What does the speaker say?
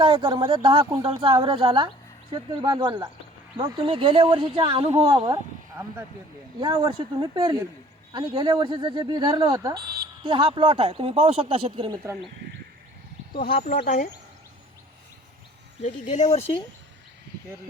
एकरमध्ये 10 क्विंटलचा ॲव्हरेज आला शेतकरी बांधवांना. मग तुम्ही गेल्या वर्षीच्या अनुभवावर आमदा पेरली आम्ही. या वर्षी तुम्ही पेरली आणि गेल्या वर्षीचं जे बी धरलं होतं ते हा प्लॉट आहे. तुम्ही पाहू शकता शेतकरी मित्रांनो, तो हा प्लॉट आहे जे की गेल्या वर्षी पेरली.